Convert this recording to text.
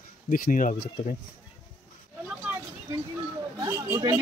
दिख नहीं रहा अभी तक तो कहीं।